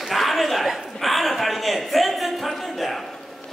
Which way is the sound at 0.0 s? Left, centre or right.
Centre.